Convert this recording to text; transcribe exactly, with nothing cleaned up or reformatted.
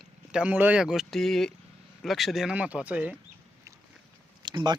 त्यामुळं या गोष्टी लक्ष देणं महत्त्वाचं आहे. बाकी.